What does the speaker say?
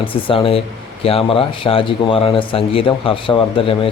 Francis ആണ്. Camera Shaji കുമാറാണ്. സംഗീതം ഹർഷവർദ്ധൻ രമേശ്.